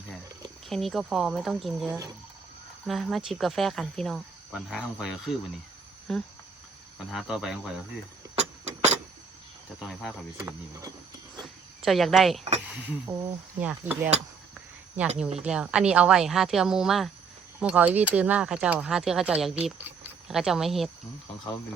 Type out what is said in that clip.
แท้ แค่นี้ก็พอไม่ต้องกินเยอะ มา มาจิบกาแฟกันพี่น้อง ปัญหาของข่อยก็คือบัดนี้ หึ ปัญหาต่อไปของข่อยก็คือ จะต้องให้พาข่อยไปซื้อนี่บ่ เจ้าอยากได้ โอ้ อยากอีกแล้ว อยากอยู่อีกแล้ว อันนี้เอาไว้หาเทื่อหมู่มา หมู่เขาอีวีตื่นมาเขาเจ้า หาเทื่อเขาเจ้าอยากดิบ เขาเจ้าไม่เฮ็ด ของเขาเป็น